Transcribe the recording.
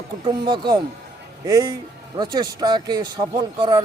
কুটুম্বকম এই প্রচেষ্টাকে সফল করার।